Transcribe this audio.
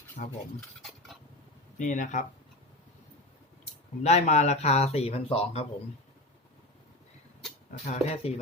ครับผม นี่นะครับ ผมได้มาราคา4,200ครับผม ราคาแค่